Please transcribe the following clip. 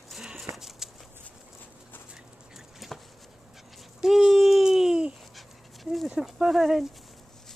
Whee! This is fun.